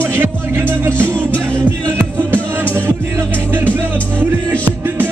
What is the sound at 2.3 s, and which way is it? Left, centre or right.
Music, right.